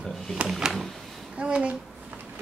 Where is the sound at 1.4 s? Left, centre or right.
Right.